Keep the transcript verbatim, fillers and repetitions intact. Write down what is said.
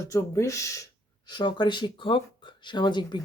চব্বিশ সহকারী শিক্ষক সামাজিক বিজ্ঞান।